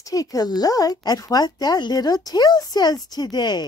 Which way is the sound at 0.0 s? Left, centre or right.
Left.